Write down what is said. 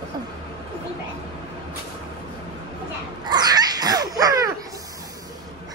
Zebra. Good job.